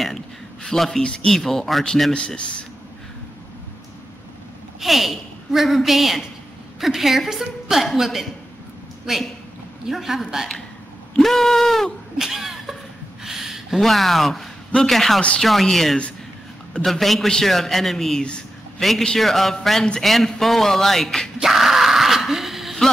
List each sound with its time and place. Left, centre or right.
0.7 s a man's voice: centre
1.0 s a man's voice: centre
2.1 s speech: left
4.7 s a woman's voice: centre
12.2 s laughter: centre
13.2 s a sound: centre
14.8 s a woman's voice: centre
21.4 s a sound: centre